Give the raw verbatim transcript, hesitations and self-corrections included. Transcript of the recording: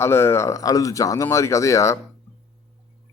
அழ அழுதுச்சான். அந்த மாதிரி கதையாக.